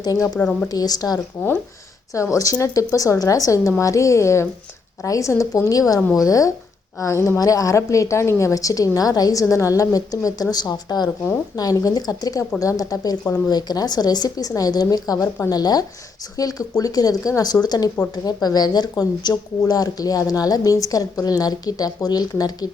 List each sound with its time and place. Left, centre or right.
0.0 s a woman's voice: left
0.3 s speech: centre
0.7 s a woman's voice: left